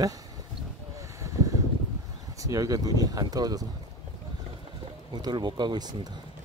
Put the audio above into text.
지금 여기가 눈이 안 떨어져서 우도를 못 가고 있습니다.